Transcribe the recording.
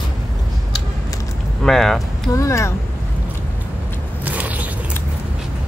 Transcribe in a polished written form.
咩啊？好味啊！